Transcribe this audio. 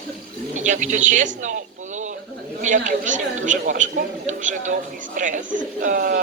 Якщо чесно, було, як і усім, дуже важко, дуже довгий стрес.